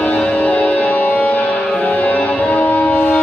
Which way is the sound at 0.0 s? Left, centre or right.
Left.